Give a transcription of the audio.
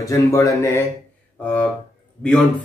વજન બળ અને બિયોન્ડ.